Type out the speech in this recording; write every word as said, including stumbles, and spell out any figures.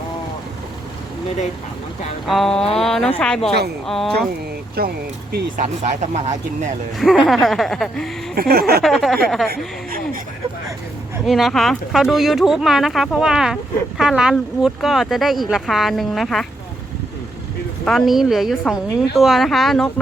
ไม่ได้ถามน้องชาย อ๋อ น้องชายบอก ช่อง อ๋อ ช่องช่องพี่สันสายทำมาหากินแน่เลย นี่นะคะ เขาดู YouTube มานะคะ เพราะว่าถ้าร้านวุฒก็จะได้อีกราคาหนึ่งนะคะ ตอนนี้เหลืออยู่สองตัวนะคะ นก